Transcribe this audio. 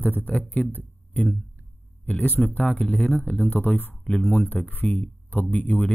انت تتأكد ان الاسم بتاعك اللي هنا اللي انت ضايفه للمنتج في تطبيق.